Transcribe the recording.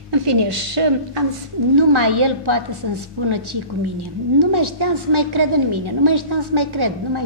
În fine, și am zis, numai el poate să-mi spună ce cu mine. Nu mai știam să mai cred în mine, nu mai știam să mai cred, nu mai.